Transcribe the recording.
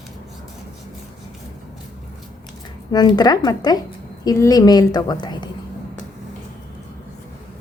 ನಂತರ ಮತ್ತೆ ಇಲ್ಲಿ ಮೇಲ್ ತಗೋತಾ ಇದ್ದೀನಿ.